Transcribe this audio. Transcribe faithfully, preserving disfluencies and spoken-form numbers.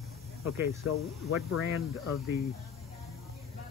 Okay, so what brand of the